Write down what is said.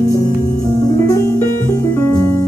(no speech)